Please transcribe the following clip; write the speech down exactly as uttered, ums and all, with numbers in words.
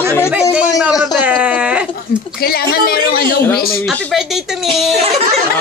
Happy birthday, Mama Bear! Kailangan merong ano, wish. Happy birthday to me!